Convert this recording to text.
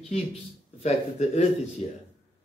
Keeps the fact that the earth is here.